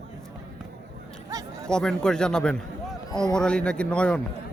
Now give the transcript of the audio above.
Comment করে জানাবেন ওমর আলী নাকি নয়ন।